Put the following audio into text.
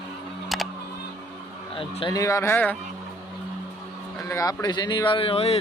આજ શનિવાર હે, એટલે કે આપણે શનિવારે હોય.